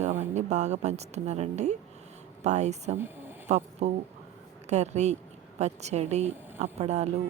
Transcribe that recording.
అవన్నీ బాగా పంచుతున్నారండి. పాయసం, పప్పు, కర్రీ, పచ్చడి, అప్పడాలు.